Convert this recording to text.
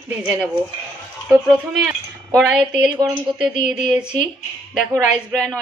ভেজে নেব। তো প্রথমে কড়াইয়ে তেল গরম করতে দিয়ে দিয়েছি। দেখো রাইস ব্র্যান।